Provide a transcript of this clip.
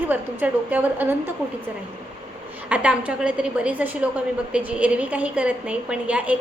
तुमच्या डोक्यावर अनंत कोटीचं राहील. आता आमच्याकडे तरी बरीच अशी लोकं मी बघते जी एरवी काही करत नाही, पण या एक.